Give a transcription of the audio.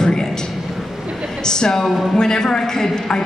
So whenever I could, I